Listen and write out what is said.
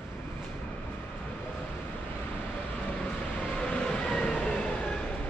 (no speech)